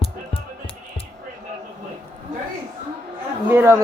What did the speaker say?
বেরোবে।